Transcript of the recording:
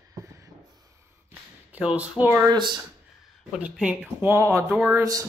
Kills floors. We'll just paint wall doors.